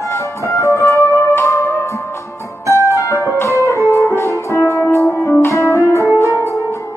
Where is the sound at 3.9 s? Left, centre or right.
Left.